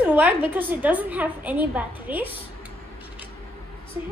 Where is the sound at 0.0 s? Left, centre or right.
Centre.